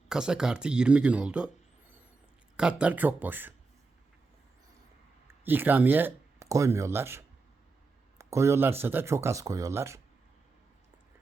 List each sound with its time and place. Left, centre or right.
0.1 s speech: centre
2.6 s speech: centre
5.3 s speech: centre